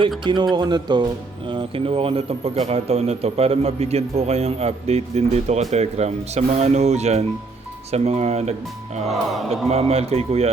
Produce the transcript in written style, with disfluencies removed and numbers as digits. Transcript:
Kinuha ko na tong pagkakataon na to para mabigyan po kayong update din dito ka TechRam sa mga ano dyan, sa mga nagmamahal kay Kuya.